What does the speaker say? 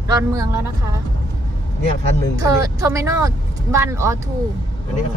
ดอนเมืองแล้วนะคะ เนี่ยคันหนึ่ง Terminal 1 or 2 อันนี้